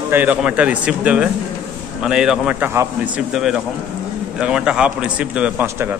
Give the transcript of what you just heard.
এরকম একটা রিসিপ্ট দেবে, মানে এরকম একটা হাফ রিসিপ্ট দেবে, এরকম একটা হাফ রিসিপ্ট দেবে 5 টাকার।